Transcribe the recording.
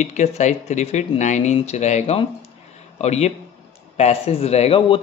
Feet के size 3 feet 9 inch रहेगा और ये पैसेज रहेगा वो।